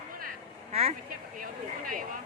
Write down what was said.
ฮะ ไปเทียบเดียวดูได้วะ